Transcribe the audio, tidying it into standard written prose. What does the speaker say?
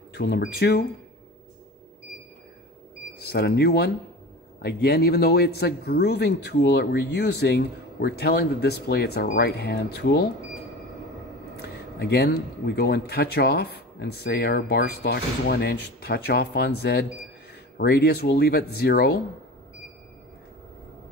Tool number two, set a new one. Again, even though it's a grooving tool that we're using, we're telling the display it's a right-hand tool. Again, we go and touch off and say our bar stock is 1 inch, touch off on Z. Radius we'll leave at 0.